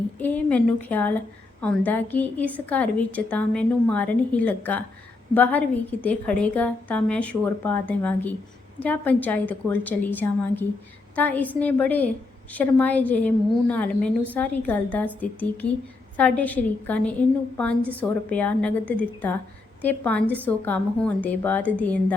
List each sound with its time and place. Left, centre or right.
0.2 s a woman's voice: centre